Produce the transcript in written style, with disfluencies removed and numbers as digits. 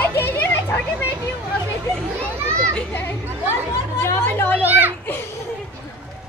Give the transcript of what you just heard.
मैं छोटी बेटी हूँ। यहाँ पे लॉल हो गई।